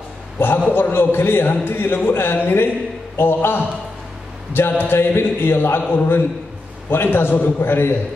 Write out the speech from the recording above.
Waxaa ku qoran oo keliya hantidii lagu aaminay oo ah jaad qaybin iyo lacag ururin. Waa intaas wuxuu ku xiran yahay.